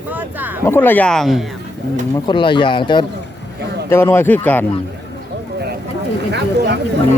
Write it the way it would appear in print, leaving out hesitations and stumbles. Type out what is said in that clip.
มันคนละอย่าง มันคนละอย่าง แต่ว่าหน่วยคือกัน